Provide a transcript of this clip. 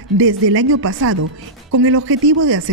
Desde el año pasado, con el objetivo de hacer